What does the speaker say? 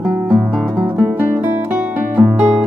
(no speech)